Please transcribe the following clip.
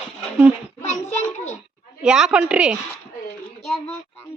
ಯಾಕೆ ಹೊಂಟ್ರಿ?